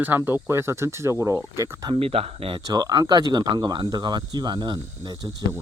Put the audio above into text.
사람도 없고 해서 전체적으로 깨끗합니다. 네, 저 안까지는 방금 안 들어가 봤지만은, 네, 전체적으로.